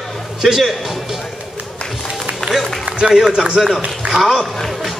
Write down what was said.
谢谢。哎呦，这样也有掌声了。好。